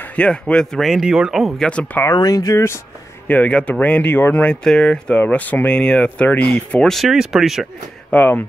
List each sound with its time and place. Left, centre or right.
0.0 s speech: left
0.8 s speech: centre
1.6 s speech: centre
2.0 s speech: left
3.3 s speech: left
5.3 s speech: left
5.7 s speech: centre
7.1 s speech: centre
8.1 s speech: left